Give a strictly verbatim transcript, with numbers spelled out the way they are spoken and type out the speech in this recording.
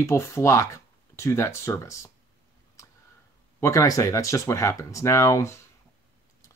People flock to that service. What can I say? That's just what happens. Now,